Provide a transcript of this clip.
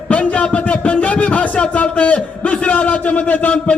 पंजाबमध्ये पंजाबी भाषा चालते, दुसऱ्या राज्यामध्ये जाऊन.